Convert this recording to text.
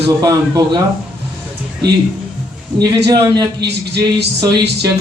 Złapałem Boga i nie wiedziałem, jak iść, gdzie iść, co iść, jak.